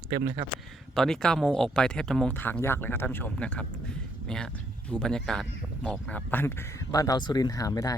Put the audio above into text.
เต็มเลยครับ ตอนนี้9โมงออกไปแทบจะมองทางยากเลยครับท่านผู้ชมนะครับ เนี่ยฮะดูบรรยากาศหมอกนะครับบ้านเราสุรินทร์หาไม่ได้